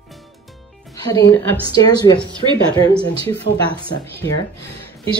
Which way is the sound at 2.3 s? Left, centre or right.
Centre.